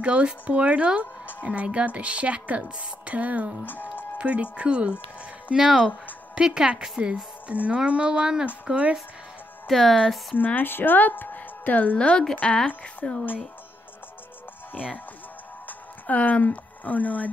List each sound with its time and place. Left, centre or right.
0.0 s a woman's voice: right
3.6 s speech: left
4.2 s a woman's voice: right
5.6 s a woman's voice: centre
9.7 s speech: centre
10.3 s speech: left
12.0 s a woman's voice: centre
16.1 s speech: left